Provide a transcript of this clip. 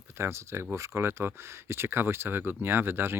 Pytając o to, jak było w szkole, to jest ciekawość całego dnia, wydarzeń.